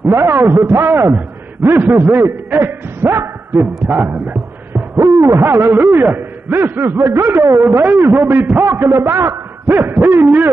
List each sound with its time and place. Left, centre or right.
0.0 s a man's voice: right
4.9 s a man's voice: right
7.4 s speech: right
7.8 s a man's voice: right